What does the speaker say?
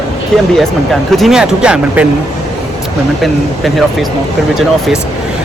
ที่ MBS เหมือนกัน คือที่เนี่ยทุกอย่างมันเป็น เหมือนมันเป็น head office เนาะเป็น regional office.